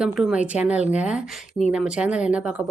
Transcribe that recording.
Welcome to my சேனலுங்க. இன்றைக்கி நம்ம channel என்ன பார்க்க